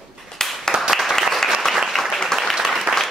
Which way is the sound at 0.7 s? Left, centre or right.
Centre.